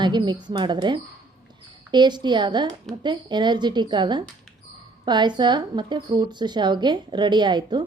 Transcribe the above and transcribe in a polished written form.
Mix ಮಾಡಿದ್ರೆ ಟೇಸ್ಟಿಯಾದ ಮತ್ತು energetic ಆದ ಪಾಯಸ ಮತ್ತು ಫ್ರೂಟ್ಸ್ ಶಾವಿಗೆ ರೆಡಿ ಆಯಿತು.